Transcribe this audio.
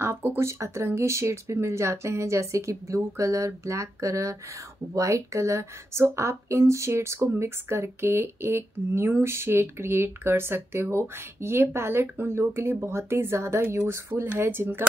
आपको कुछ अतरंगी शेड्स भी मिल जाते हैं, जैसे कि blue colour, black colour, white colour. So आप इन शेड्स को मिक्स करके एक new shade create कर सकते हो। ये पैलेट उन लोगों के लिए बहुत ही ज़्यादा यूज़फुल है जिनका